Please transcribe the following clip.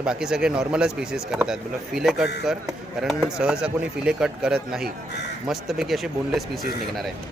बाकी सगळे नॉर्मलच पीसेस करतात. बोला फिले कट कर, कारण सहसा कोणी फिले कट करत नाही. मस्तपैकी असे बोनलेस पीसेस निघणार आहे.